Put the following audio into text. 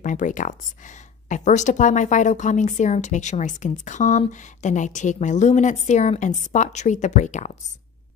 My breakouts. I first apply my Phytocalming serum to make sure my skin's calm. Then I take my Luminance serum and spot treat the breakouts.